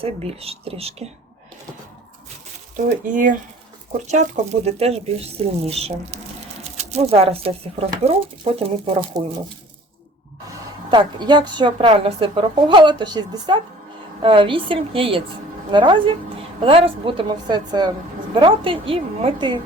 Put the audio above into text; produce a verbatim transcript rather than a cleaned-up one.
Це більше трішки. То і курчатко буде теж більш сильніше. Ну, зараз я всіх розберу і потім ми порахуємо. Так, якщо я правильно все порахувала, то шістдесят вісім яєць наразі. Зараз будемо все це збирати і мити.